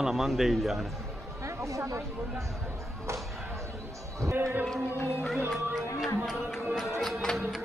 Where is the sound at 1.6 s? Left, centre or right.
Right.